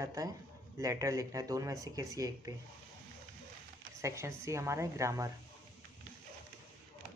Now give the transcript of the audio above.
आता है, लेटर लिखना है दोनों में से किसी एक पे। सेक्शन सी हमारा है ग्रामर।